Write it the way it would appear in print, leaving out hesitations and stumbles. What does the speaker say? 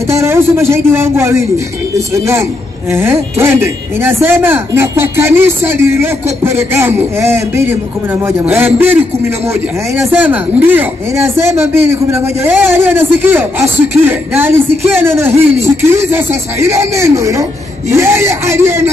Nitaruhusu mashahidi wangu wawili. Naam. Twende. Inasema na kwa kanisa lililoko Pergamo. 2:11. 2:11. Inasema ndio. Inasema 2:11, yeye aliye na sikio asikie na alisikia neno hili. Sikiliza sasa hilo neno hilo, yeye aliye na